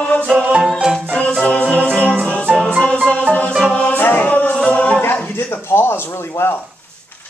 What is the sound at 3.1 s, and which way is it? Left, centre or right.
Music, left.